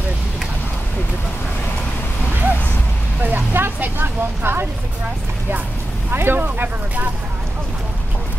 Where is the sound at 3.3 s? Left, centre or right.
Right.